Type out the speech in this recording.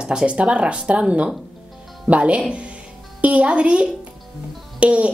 Hasta se estaba arrastrando, ¿vale? Y Adri.